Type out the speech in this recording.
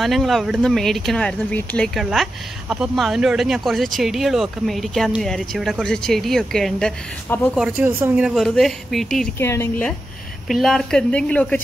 സാധനങ്ങൾ അവിടുന്ന് മേടിക്കണമായിരുന്നു വീട്ടിലേക്കുള്ള. അപ്പം അതിന്റെ കൂടെ ഞാൻ കുറച്ച് ചെടികളും ഒക്കെ മേടിക്കാമെന്ന് വിചാരിച്ചു. ഇവിടെ കുറച്ച് ചെടിയൊക്കെ ഉണ്ട്. അപ്പോൾ കുറച്ച് ദിവസം ഇങ്ങനെ വെറുതെ വീട്ടിൽ ഇരിക്കുകയാണെങ്കിൽ പിള്ളേർക്ക് എന്തെങ്കിലുമൊക്കെ.